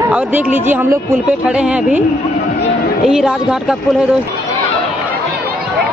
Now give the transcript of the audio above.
और देख लीजिए हम लोग पुल पे खड़े हैं अभी, यही राजघाट का पुल है दोस्तों।